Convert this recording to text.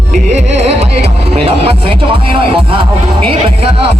ดีไปกับไปดังมันแสงจะไม่น้อยบอกข่าวมีไปงาม